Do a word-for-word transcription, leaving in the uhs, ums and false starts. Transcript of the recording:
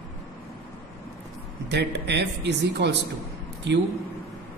That F is equals to Q.